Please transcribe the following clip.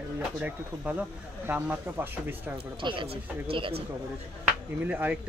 এই প্রোডাক্টটি খুব ভালো, দাম মাত্র 520 টাকা করে, 520। এগুলো ফুল কভারেজ। এমনি আরেকটা।